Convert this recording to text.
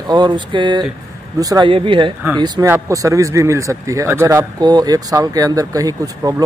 और उसके दूसरा ये भी है कि इसमें आपको सर्विस भी मिल सकती है। अगर आपको एक साल के अंदर कहीं कुछ प्रॉब्लम।